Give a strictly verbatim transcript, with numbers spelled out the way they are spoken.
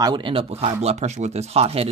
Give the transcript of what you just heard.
I would end up with high blood pressure with this hot-headed.